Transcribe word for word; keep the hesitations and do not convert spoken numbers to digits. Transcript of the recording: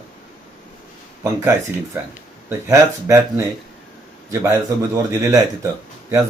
पंखा आहे, ceiling fan. तर ह्याच बॅटने जे बाहेरचा उमेदवार दिलेला आहे तिथं त्याच.